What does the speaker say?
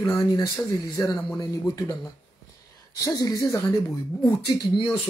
Nani na Champs-Élysées na monani botulanga. Champs-Élysées ezalaka nde boye, boutique nyonso.